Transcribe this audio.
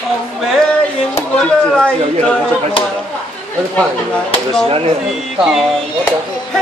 就是按呢。